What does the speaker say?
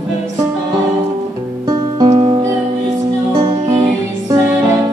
First love. There is no peace that I.